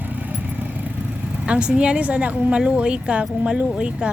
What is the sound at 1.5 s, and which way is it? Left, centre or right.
A woman's voice, right.